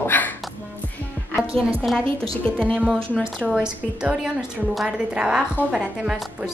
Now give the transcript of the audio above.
Aquí en este ladito sí que tenemos nuestro escritorio, nuestro lugar de trabajo para temas